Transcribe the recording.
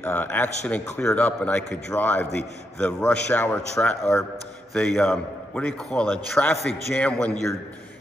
Accident cleared up and I could drive. The rush hour or the, what do you call it? Traffic jam when you're